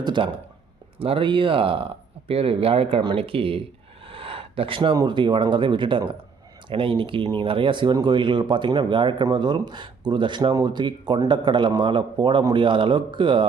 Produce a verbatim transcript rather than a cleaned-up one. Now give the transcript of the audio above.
எடுத்துட்டாங்க. நிறையா பேர் வியாழக்கிழமை அன்னைக்கு தட்சிணாமூர்த்தி வணங்குறதை விட்டுட்டாங்க. ஏன்னா இன்றைக்கி நீங்கள் நிறையா சிவன் கோயில்கள் பார்த்தீங்கன்னா வியாழக்கிழமை தோறும் குரு தட்சிணாமூர்த்திக்கு கொண்டக்கடலை மாலை போட முடியாத அளவுக்கு.